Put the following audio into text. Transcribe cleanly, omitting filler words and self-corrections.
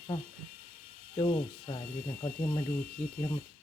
ช่อง โจ้สายลุยนะคนที่มาดูคลิปที่มาติด